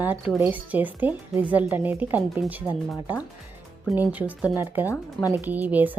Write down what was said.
2 days చేస్తే result అనేది కనిపించదు అనమాట. ఇప్పుడు నేను చూస్తున్నారు కదా, మనకి ఈ వేసవి.